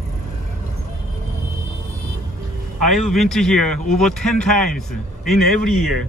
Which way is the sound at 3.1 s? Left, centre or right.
Centre.